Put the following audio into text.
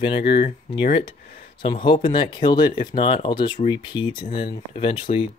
Vinegar near it. So I'm hoping that killed it. If not, I'll just repeat and then eventually